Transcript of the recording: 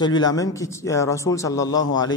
Selwi-la mem ki Rasoul sallallahu alayhi